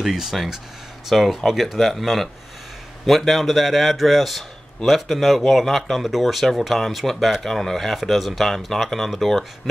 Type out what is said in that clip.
These things. So I'll get to that in a minute. Went down to that address, left a note. Well, I knocked on the door several times, went back, I don't know, half a dozen times, knocking on the door.